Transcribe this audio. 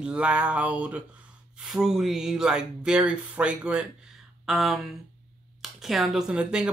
Loud, fruity, like very fragrant candles. And the thing